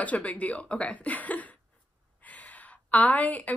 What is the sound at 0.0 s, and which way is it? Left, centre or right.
Speech, left.